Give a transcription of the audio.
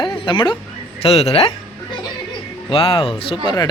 తమ్ముడు చదువుతాడా? Wow, super.